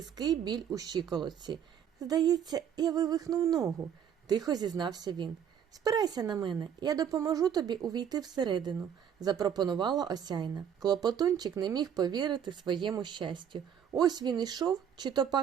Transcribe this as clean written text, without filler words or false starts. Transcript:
Різкий біль у щиколотці. "Здається, я вивихнув ногу", – тихо зізнався він. "Спирайся на мене, я допоможу тобі увійти всередину", – запропонувала Осяйна. Клопотунчик не міг повірити своєму щастю. Ось він ішов, чи то пак.